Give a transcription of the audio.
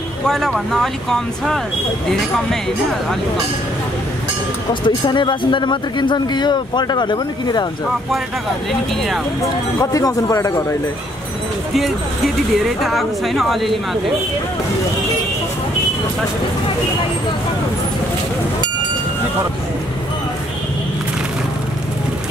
पहिलाभन्दा अलिक कम छ, धेरै कम नै होइन, अलिक कम छ। कस्तो स्थानीय बासिन्दाले मात्र किन्छन् कि यो पर्यटकहरूले पनि किनिरहेको हुन्छ? पर्यटकहरूले पनि किनिरहेको हुन्छ। कति आउँछन् पर्यटकहरू अहिले? त्यति धेरै त आएको छैन, अलिअलि मात्रै हो।